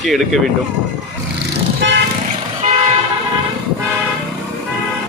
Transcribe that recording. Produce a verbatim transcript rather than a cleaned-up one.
எடுக்க வேண்டும்.